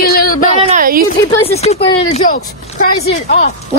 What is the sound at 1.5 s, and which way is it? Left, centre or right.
Speech, left.